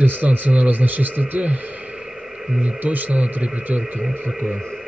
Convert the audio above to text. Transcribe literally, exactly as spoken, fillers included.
Станции на разной частоте. Не точно на три пятерки, но такое.